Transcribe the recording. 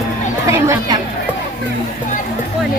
ใส่หมดกัน